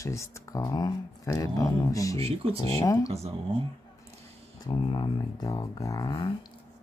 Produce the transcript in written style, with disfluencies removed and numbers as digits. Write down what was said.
Wszystko w bonosiku. Bonosiku coś się pokazało. Tu mamy doga.